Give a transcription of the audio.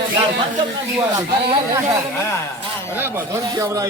અરે બધો કેવડાય.